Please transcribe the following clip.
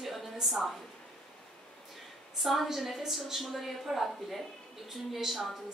Bir öneme sahip. Sadece nefes çalışmaları yaparak bile bütün yaşantınızı